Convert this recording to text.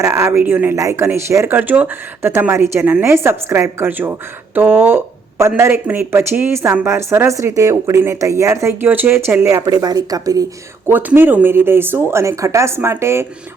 આ વિડીયોને લાઇક અને શેર કરજો તથા મારી ચેનલને સબસ્ક્રાઈબ કરજો. તો 15એક મિનિટ પછી સાંભાર સરસ રીતે ઉકળીને તૈયાર થઈ ગયો છે. છેલ્લે આપણે બારીક કાપેલી કોથમીર ઉમેરી દઈશું અને ખટાશ માટે.